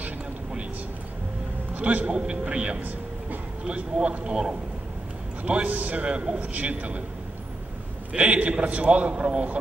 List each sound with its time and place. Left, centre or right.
1.8 s a man's voice: right
5.4 s a man's voice: right
6.0 s a man's voice: right
8.2 s a man's voice: right